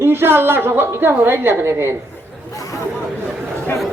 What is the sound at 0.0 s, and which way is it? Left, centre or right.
A woman's voice, right.